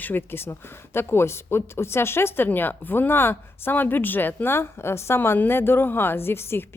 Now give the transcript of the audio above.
Швидкісно. Так ось, от оця шестерня, вона сама бюджетна, сама недорога зі всіх.